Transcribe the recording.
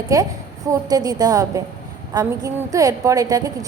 ফুটতে দিতে হবে। আমি কিন্তু এরপর এটাকে কিছু।